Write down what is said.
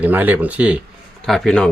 หมายเลขบัญชี ถ้าพี่น้อง